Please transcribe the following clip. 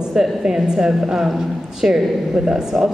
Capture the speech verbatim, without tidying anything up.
That fans have um, shared with us. So I'll